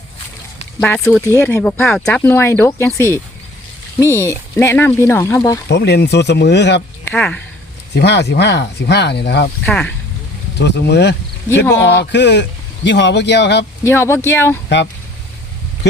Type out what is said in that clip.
บาสูตรที่เฮ็ดให้บักพร้าวจับหน่วยดกจังสี่ มีแนะนำพี่น้องเฮาบ่ ผมเรียนสูตรเสมอครับ ค่ะ 15 15 15นี่นะครับ ค่ะ สูตรเสมอ ยี่ห้อ คือบ่ออกคือยี่ห้อบ่เกี่ยวครับ ยี่ห้อบ่เกี่ยว ครับ